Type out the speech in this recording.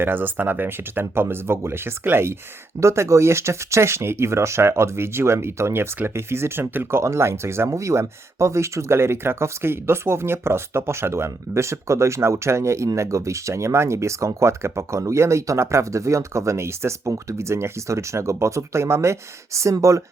Teraz zastanawiam się, czy ten pomysł w ogóle się sklei. Do tego jeszcze wcześniej Yves Rocher odwiedziłem i to nie w sklepie fizycznym, tylko online coś zamówiłem. Po wyjściu z Galerii Krakowskiej dosłownie prosto poszedłem. By szybko dojść na uczelnię, innego wyjścia nie ma, niebieską kładkę pokonujemy i to naprawdę wyjątkowe miejsce z punktu widzenia historycznego, bo co tutaj mamy? Symbol.